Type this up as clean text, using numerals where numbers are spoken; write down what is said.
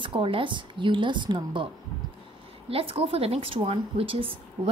It's called as Euler's number. Let's go for the next one, which is